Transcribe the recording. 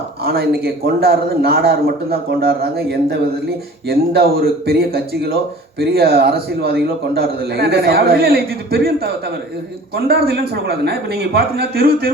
ஆனால் இன்னைக்கு கொண்டாடுறது நாடார் மட்டும்தான் கொண்டாடுறாங்க. எந்த விதத்துலையும் எந்த ஒரு பெரிய கட்சிகளோ பெரிய அரசியல்வாதிகளோ கொண்டாடுறது இல்லை. எங்க இல்லை, இது பெரிய தவறு. கொண்டாடுறது இல்லைன்னு சொல்லக்கூடாதுன்னா, இப்போ நீங்கள் பார்த்தீங்கன்னா தெரு தெரு.